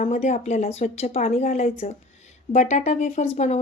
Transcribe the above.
यामध्ये आपल्याला स्वच्छ पाणी घालायचं. बटाटा वेफर्स.